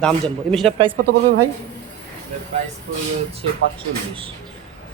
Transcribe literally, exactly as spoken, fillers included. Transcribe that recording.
দাম জানবো। এই মেশিনটার প্রাইস কত পড়বে ভাই? প্রাইস পড়বে হচ্ছে পাঁচচল্লিশ।